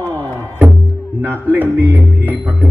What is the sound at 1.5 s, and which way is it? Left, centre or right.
Music, right.